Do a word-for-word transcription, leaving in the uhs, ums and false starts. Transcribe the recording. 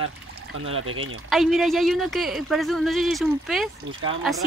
Cuando era pequeño. Ay, mira, ya hay uno que parece, no sé si es un pez. Buscábamos. Así.